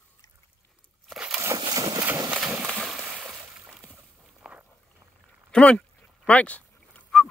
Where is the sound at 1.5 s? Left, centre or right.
Right.